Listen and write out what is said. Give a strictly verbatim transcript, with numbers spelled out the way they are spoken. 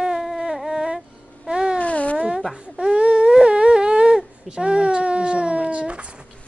Opa! Deixa a mamãe, deixa a mamãe tirar isso daqui.